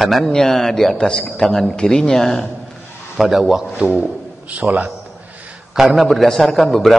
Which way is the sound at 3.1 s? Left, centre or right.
Centre.